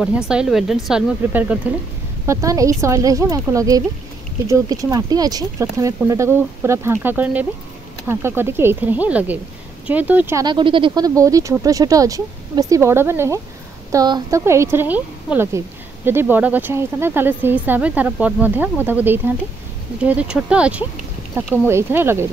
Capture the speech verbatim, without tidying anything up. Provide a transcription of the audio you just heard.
ବଢ଼ିଆ soil, well drain soil ମୁଁ prepare କରିଥିଲି। ବର୍ତ୍ତମାନ ଏଇ ସଏଲ୍ରେ ହିଁ ମୁଁ ୟାକୁ ଲଗେଇବି। ଏ ଯେଉଁ କିଛି ମାଟି ଅଛି, ପ୍ରଥମେ କୁଣ୍ଡଟାକୁ ପୁରା ଫାଙ୍କା କରିନେବି। ଫାଙ୍କା କରିକି ଏଇଥିରେ ହିଁ ଲଗେଇବି। ଯେହେତୁ ଚାରା ଗୁଡ଼ିକ ଦେଖନ୍ତୁ ବହୁତ ହି ଛୋଟ ଛୋଟ ଅଛି, ବେଶୀ ବଡ଼ ବି ନୁହେଁ, ତ ତାକୁ ଏଇଥିରେ ହିଁ ମୁଁ ଲଗେଇବି। ଯଦି ବଡ଼ ଗଛ ହେଇଥାନ୍ତା, ତାହେଲେ ସେଇ ହିସାବରେ ତା'ର ପଟ୍ ମଧ୍ୟ ମୁଁ ତାକୁ ଦେଇଥାନ୍ତି। ଯେହେତୁ ଛୋଟ ଅଛି, ତାକୁ ମୁଁ ଏଇଥିରେ ଲଗେଇବି।